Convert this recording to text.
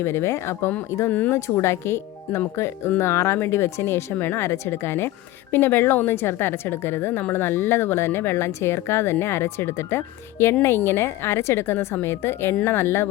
വരുവേ. അപ്പം ഇതൊന്ന് ചൂടാക്കി നമുക്ക് ഒന്ന് ആറാൻ വേണ്ടി വെച്ചതിന് ശേഷം വേണം അരച്ചെടുക്കാൻ. പിന്നെ വെള്ളമൊന്നും ചേർത്ത് അരച്ചെടുക്കരുത്. നമ്മൾ നല്ലതുപോലെ തന്നെ വെള്ളം ചേർക്കാതെ തന്നെ അരച്ചെടുത്തിട്ട് എണ്ണ ഇങ്ങനെ അരച്ചെടുക്കുന്ന സമയത്ത് എണ്ണ നല്ല